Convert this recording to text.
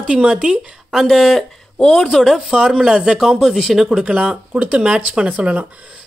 மாற்றி மாற்றி அந்த ஓர்ஸோட ஃபார்முலாஸை, காம்போசிஷனை கொடுக்கலாம், கொடுத்து மேட்ச் பண்ண சொல்லலாம்.